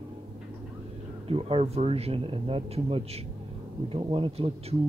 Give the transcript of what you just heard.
Do our version and not too much. We don't want it to look too